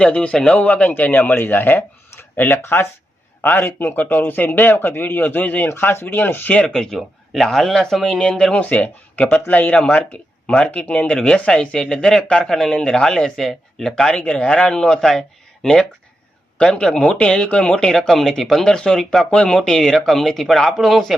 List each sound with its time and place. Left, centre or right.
0.0 s speech: left
1.5 s speech: left
5.6 s speech: left
6.5 s speech: left
6.7 s speech: centre
8.7 s speech: left
14.1 s speech: left; by 19.3 s centre
19.3 s speech: centre